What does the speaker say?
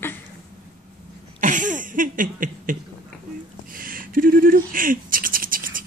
Duh. Cik, cik, cik, cik.